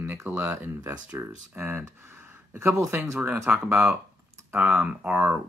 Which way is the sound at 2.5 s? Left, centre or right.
Right.